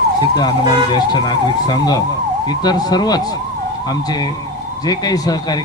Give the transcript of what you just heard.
सिद्ध हनुमान ज्येष्ठ नागरिक संघ, इतर सर्वच आमचे जे काही सहकारी.